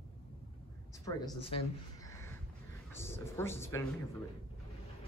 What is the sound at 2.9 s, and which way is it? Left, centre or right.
Speech, centre.